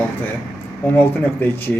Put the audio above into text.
16, 16.2.